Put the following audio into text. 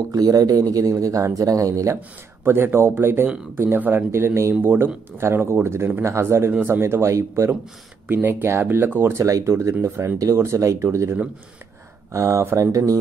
Clear ആയിട്ട് എനിക്ക് നിങ്ങൾക്ക് കാണിച്ചു തരാൻ കഴിയുന്നില്ല. അപ്പോൾ അതേ ടോപ്പ് ലൈറ്റും പിന്നെ ഫ്രണ്ടിൽ നെയിം ബോർഡും കാര്യങ്ങളൊക്കെ കൊടുത്തിട്ടുണ്ട്. പിന്നെ ഹസാർഡ് ഇടുന്ന സമയത്ത് വൈപ്പറും പിന്നെ ക്യാബിലൊക്കെ കുറച്ച് ലൈറ്റ് കൊടുത്തിട്ടുണ്ട്. ഫ്രണ്ടിൽ കുറച്ച് ലൈറ്റ് കൊടുത്തിട്ടുണ്ട്. ഫ്രണ്ട് നീ.